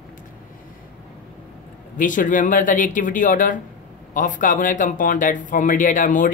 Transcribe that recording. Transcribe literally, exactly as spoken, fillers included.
We should remember the reactivity order of carbonyl compound, that formaldehyde are more